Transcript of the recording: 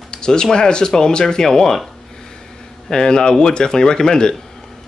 So this one has just about almost everything I want, and I would definitely recommend it.